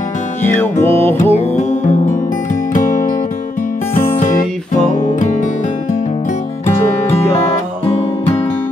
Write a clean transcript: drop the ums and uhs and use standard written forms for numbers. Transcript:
要和好，是否終究？